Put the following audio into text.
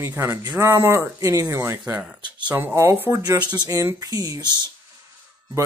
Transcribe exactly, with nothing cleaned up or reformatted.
Any kind of drama or anything like that. So I'm all for justice and peace, but